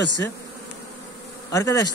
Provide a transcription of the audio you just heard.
Burası. Arkadaşlar.